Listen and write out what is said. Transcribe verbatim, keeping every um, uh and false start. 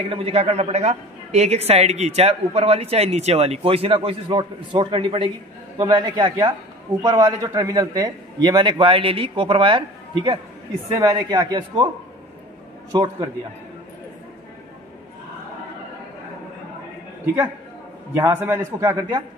के लिए मुझे क्या करना पड़ेगा, एक एक साइड की, चाहे ऊपर वाली चाहे नीचे वाली, कोई सी ना कोई सी शॉर्ट शॉर्ट करनी पड़ेगी। तो मैंने क्या किया, ऊपर वाले जो टर्मिनल थे ये मैंने एक वायर ले ली, कॉपर वायर, ठीक है, इससे मैंने क्या किया, इसको शॉर्ट कर दिया, ठीक है। यहाँ से मैंने इसको क्या कर दिया,